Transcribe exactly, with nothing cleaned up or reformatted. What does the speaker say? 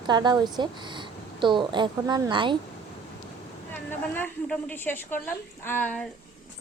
কাটা হয়েছে, তো এখন আর নাই। রান্নাবান্না মোটামুটি শেষ করলাম আর।